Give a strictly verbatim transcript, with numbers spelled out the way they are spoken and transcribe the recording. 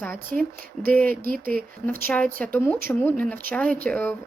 Де діти навчаються тому, чому не навчають.